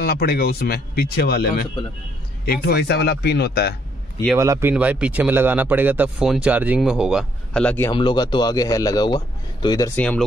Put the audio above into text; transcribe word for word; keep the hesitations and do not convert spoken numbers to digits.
डालना पड़ेगा उसमें, पीछे वाले में। एक तो ऐसा वाला पिन होता है, ये वाला पिन भाई पीछे में लगाना पड़ेगा तब फोन चार्जिंग में होगा। हालांकि हम लोग का तो आगे है लगा हुआ, तो इधर से हम लोग।